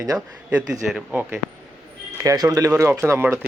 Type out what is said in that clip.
കഴിഞ്ഞാൽ എത്തിച്ചേരും. Okay, cash on delivery option നമ്മുടെ അടുത്ത്.